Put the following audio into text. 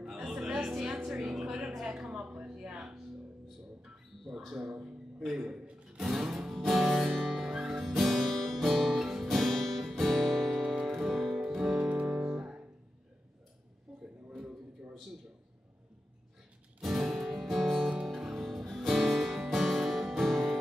That's the best answer you could have had come up with, yeah. So, but anyway. Okay, now I know the guitar's in tune.